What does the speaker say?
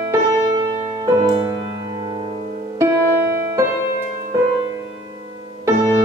(no speech)